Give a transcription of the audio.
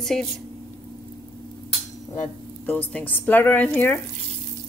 Seeds. Let those things splutter in here.